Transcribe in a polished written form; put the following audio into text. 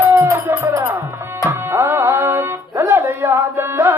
శంకర. దండాలయ్యా.